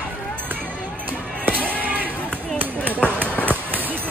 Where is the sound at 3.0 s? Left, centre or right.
Left.